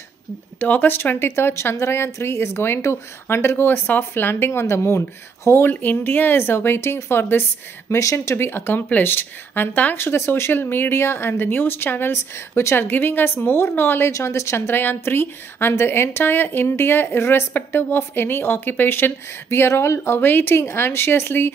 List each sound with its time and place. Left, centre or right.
0.6 s speech: left
4.5 s speech: left
8.0 s a woman's voice: left
8.4 s speech: left
9.9 s speech: left
14.1 s a woman's voice: left
14.7 s speech: left